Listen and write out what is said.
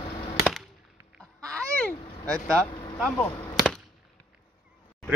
Ahí está. Tambo.